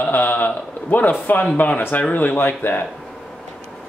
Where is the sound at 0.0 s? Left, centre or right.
Left.